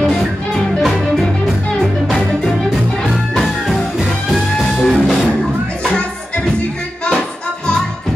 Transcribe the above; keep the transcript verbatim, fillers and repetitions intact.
It trusts every secret box up high.